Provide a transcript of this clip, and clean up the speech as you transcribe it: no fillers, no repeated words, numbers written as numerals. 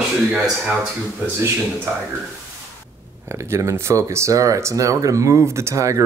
I'll show you guys how to position the Taiger. How to get him in focus. All right, so now we're gonna move the Taiger